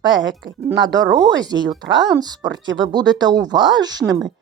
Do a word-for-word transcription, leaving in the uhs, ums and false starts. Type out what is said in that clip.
На дорозі й у транспорті ви будете уважними.